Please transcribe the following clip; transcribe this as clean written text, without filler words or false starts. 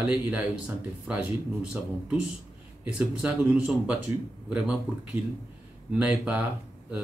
Il a une santé fragile, nous le savons tous. Et c'est pour ça que nous nous sommes battus vraiment pour qu'il n'aille pas.